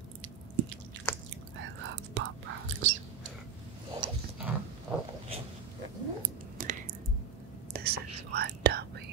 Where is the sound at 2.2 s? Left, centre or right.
Right.